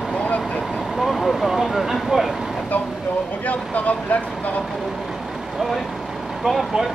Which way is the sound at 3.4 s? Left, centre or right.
Left.